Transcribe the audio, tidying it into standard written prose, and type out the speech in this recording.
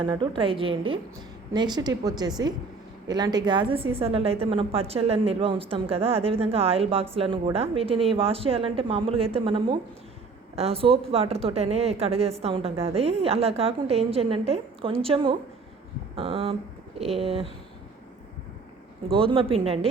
అన్నట్టు ట్రై చేయండి. Next tip వచ్చేసి ఇలాంటి గాజు సీసాలలో అయితే మనం పచ్చళ్ళని నిల్వ ఉంచుతాం కదా, అదేవిధంగా ఆయిల్ బాక్స్లను కూడా వీటిని వాష్ చేయాలంటే మామూలుగా అయితే మనము సోప్ వాటర్ తోటనే కడిగేస్తూ ఉంటాం కదా. అలా కాకుండా ఏం చేయండి అంటే కొంచెము గోధుమ పిండి అండి.